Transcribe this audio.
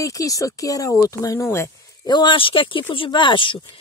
Que isso aqui era outro, mas não é. Eu acho que aqui por debaixo.